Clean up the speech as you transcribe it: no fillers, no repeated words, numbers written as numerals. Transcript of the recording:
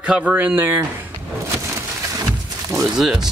Cover in there. What is this?